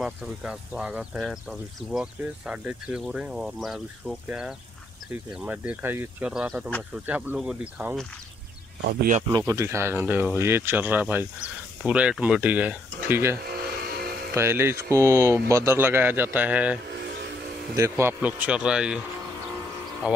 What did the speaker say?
आप सभी का स्वागत है। तो अभी सुबह के 6:30 हो रहे हैं और मैं अभी सो के आया, ठीक है। मैं देखा ये चल रहा था तो मैं सोचा आप लोगों को दिखाऊं। अभी आप लोगों को दिखाया, देखो ये चल रहा है भाई, पूरा ऑटोमेटिक है, ठीक है। पहले इसको बदर लगाया जाता है। देखो आप लोग चल रहा है ये।